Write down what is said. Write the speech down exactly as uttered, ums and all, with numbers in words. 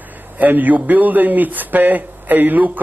And you build a mitzpeh, a lookout.